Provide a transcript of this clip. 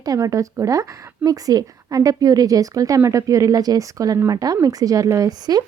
Tomatoes కూడా mixie అంటే puree చేసుకోవాలి, టమాటో ప్యూరీలా చేసుకోవాలన్నమాట మిక్సీ జార్లో వేసి.